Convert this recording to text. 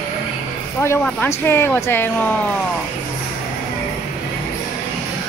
哇！有滑板車喎，正喎。